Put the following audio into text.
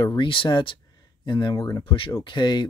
A reset, and then we're going to push OK.